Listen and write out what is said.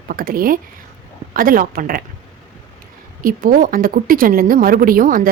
பக்கத்துலேயே அதை லாக் பண்ணுறேன். இப்போது அந்த குட்டி செயின்லேருந்து மறுபடியும் அந்த